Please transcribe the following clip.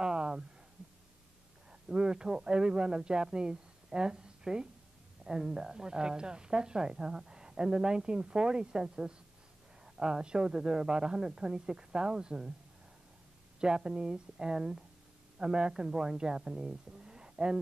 We were told everyone of Japanese ancestry, and were picked up. That's right. And the 1940 census showed that there were about 126,000 Japanese and American-born Japanese. And